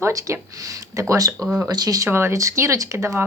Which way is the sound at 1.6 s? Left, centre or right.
Right.